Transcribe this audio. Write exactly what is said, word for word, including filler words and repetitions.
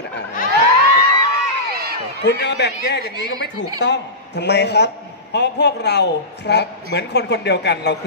คุณจะมาแบ่งแยกอย่างนี้ก็ไม่ถูกต้อง ทำไมครับ เพราะพวกเรา ครับ เหมือนคนคนเดียวกันเราคือ